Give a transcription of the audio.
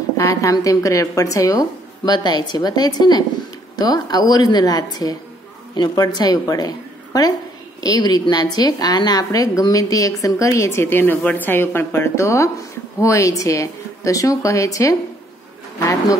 હાથ આમ તેમ કરે, પડછાયો બતાય છે, બતાય છે ને? તો આ ઓરિજિનલ હાથ છે, એનો પડછાયો પડે પડે. એવી રીતના છે. આના આપણે ગમે તે એક્શન કરીએ છીએ તેનો પડછાયો પણ પડતો હોય છે. તો શું કહે છે? હાથનો.